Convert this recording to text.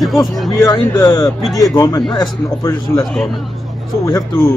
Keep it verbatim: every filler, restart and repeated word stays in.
Because we are in the P D A government, as an opposition-less government, so we have to.